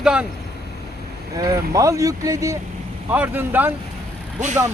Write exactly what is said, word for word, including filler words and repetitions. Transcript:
Buradan e, mal yükledi. Ardından buradan.